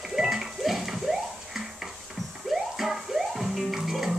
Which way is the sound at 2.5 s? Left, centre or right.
Centre.